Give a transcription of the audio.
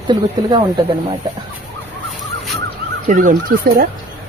గుత్తులు గుత్తులుగా ఉంటుంది అనమాట. ఇదిగోండి చూసారా?